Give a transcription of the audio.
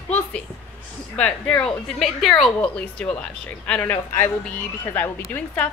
We'll see. But Daryl will at least do a live stream. I don't know if I will be, because I will be doing stuff.